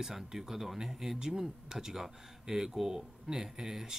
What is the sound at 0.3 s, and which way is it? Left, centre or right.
Speech, centre.